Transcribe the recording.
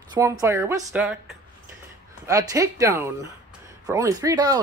Swarmfire Whisstock. A takedown for only $3.